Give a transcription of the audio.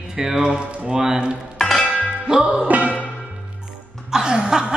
2, 1.